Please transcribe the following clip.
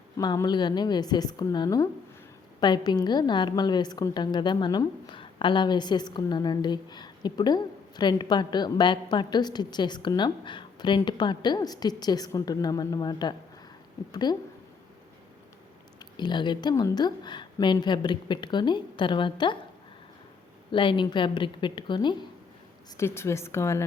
మామూలుగానే వేసేసుకున్నాను. Piping normal వేసుకుంటాం కదా మనం, అలా వేసేసుకున్నానండి. ఇప్పుడు front part back part stitch చేసుకున్నాం, front part stitch చేసుకుంటున్నాం అన్నమాట. ఇప్పుడు ఇలాగైతే ముందు మెయిన్ ఫ్యాబ్రిక్ పెట్టుకొని తర్వాత లైనింగ్ ఫ్యాబ్రిక్ పెట్టుకొని స్టిచ్ వేసుకోవాలి.